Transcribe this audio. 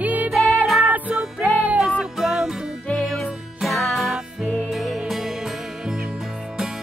E verá surpreso quanto Deus já fez.